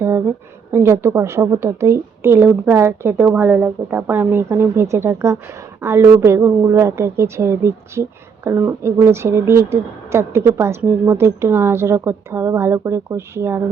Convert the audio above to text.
হবে, কারণ যত কষাবো ততই তেল উঠবে আর খেতেও ভালো লাগবে। তারপর আমি এখানে ভেজে রাখা আলু বেগুনগুলো একে একে ছেড়ে দিচ্ছি, কারণ এগুলো ছেড়ে দিয়ে একটু 4 থেকে 5 মিনিট মতো একটু নাড়াচাড়া করতে হবে, ভালো করে কষিয়ে আরও।